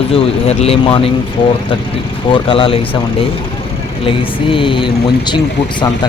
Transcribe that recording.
రోజు early morning 4:30 4 కల్లా లేసామండి. లేచి ముంచింగిపుట్ సంత.